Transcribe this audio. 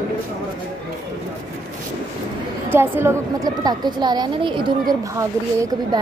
जैसे लोग मतलब पटाखे चला रहे हैं ना, ये इधर उधर भाग रही है, ये कभी।